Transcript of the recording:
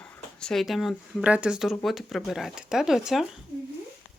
Все, йдемо братись до роботи прибирати. Та, доця? Угу.